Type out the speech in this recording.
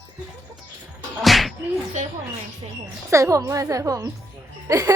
เสยผมไงเสยผม เสยผมหน่อยเสยผม